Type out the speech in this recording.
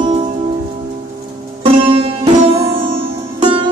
(no speech)